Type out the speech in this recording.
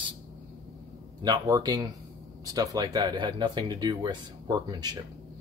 Not working, stuff like that. It had nothing to do with workmanship.